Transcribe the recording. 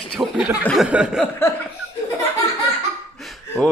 Stop it.